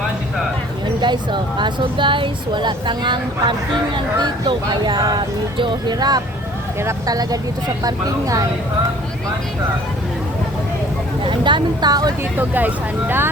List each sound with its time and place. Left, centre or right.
1.0 s speech: right
11.2 s speech: right
12.4 s speech: right